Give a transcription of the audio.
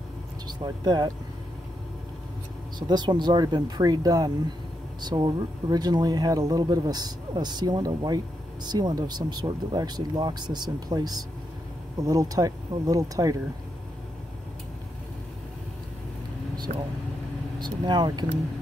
Just like that. So this one's already been pre-done. So originally it had a little bit of a sealant, a white sealant of some sort that actually locks this in place a little tighter. So now it can